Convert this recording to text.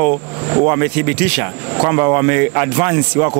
Wamethibitisha kwamba wame advance wako.